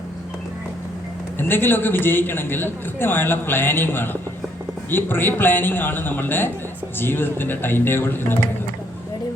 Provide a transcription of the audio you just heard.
എന്തെങ്കിലുമൊക്കെ വിജയിക്കണമെങ്കിൽ കൃത്യമായുള്ള പ്ലാനിങ് വേണം. ഈ പ്രീ പ്ലാനിങ് ആണ് നമ്മളുടെ ജീവിതത്തിന്റെ ടൈം ടേബിൾ എന്ന് പറയുന്നത്.